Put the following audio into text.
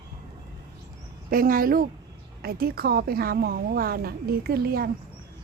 เป็นไงลูก ไอ้ที่คอไปหาหมอเมื่อวานน่ะ ดีขึ้นหรือยัง?